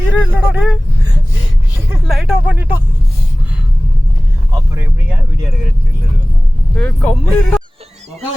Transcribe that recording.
இரு, இல்லடா டேய். லைட் ஆஃப் பண்ணிட்டான். அப்புறம் எப்படிங்க வீடியோ எடுக்கிற த்ரில்லர்? ஏய், கம்முனு இருடா.